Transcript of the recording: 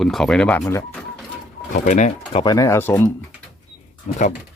คุณเข้าไปในบ้านมันแล้ว เข้าไปในอาสม นะครับ